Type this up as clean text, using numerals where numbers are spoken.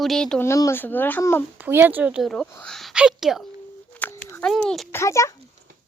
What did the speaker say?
우리 노는 모습을 한번 보여주도록 할게요. 언니 가자.